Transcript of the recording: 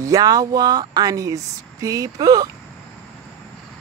Yahweh and his people.